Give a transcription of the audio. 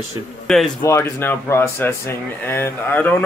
Today's vlog is now processing, and I don't